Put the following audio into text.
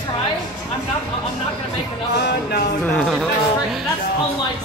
Try. I'm not gonna make another one. No. That's unlike.